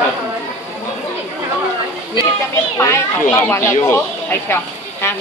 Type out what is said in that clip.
你下面拜好，拜完了过后才敲。啊。